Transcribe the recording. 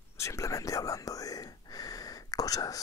Simplemente hablando de cosas.